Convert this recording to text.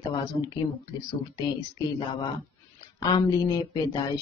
तवाज़ुन की मुख्तलिफ सूरतें। इसके अलावा आमलीन पैदाइश।